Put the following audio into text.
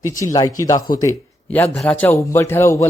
तिची लायकी दाखवते. या घराच्या उंबरठ्याला उभं.